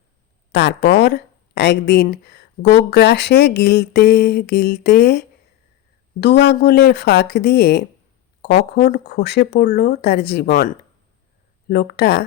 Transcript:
তারপর একদিন গোগ্রাসে গিলতে গিলতে দু আঙুলের ফাঁক দিয়ে কখন খসে পড়ল তার জীবন। লোকটা।